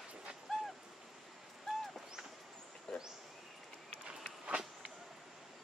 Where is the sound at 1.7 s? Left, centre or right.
Centre.